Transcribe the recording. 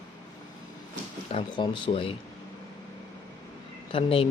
ตามความสวย ท่านใด